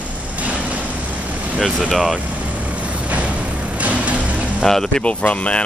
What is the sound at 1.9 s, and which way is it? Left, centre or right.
Speech, centre.